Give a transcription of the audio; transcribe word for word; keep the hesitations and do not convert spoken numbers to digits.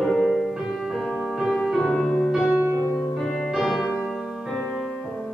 (no speech)